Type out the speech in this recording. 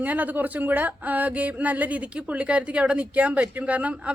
അത് കുറച്ചും കൂടെ ഗെയിം നല്ല രീതിക്ക് പുള്ളിക്കാരത്തിക്ക് അവിടെ നിൽക്കാൻ പറ്റും. കാരണം.